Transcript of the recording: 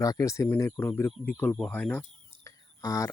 ব্রাকের সিমেনের কোনো বিকল্প হয় না। আর।